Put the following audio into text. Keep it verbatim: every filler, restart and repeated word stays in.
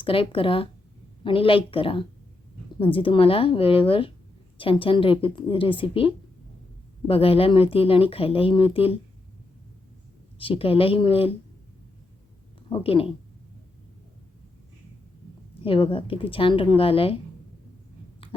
Subscribe करा आणि like करा, म्हणजे तुम्हाला वेळेवर छान छान रेपी रेसिपी बघायला मिळतील आणि खायलाही मिळतील, शिकायलाही मिळेल, हो की नाही? हे बघा किती छान रंग आला आहे.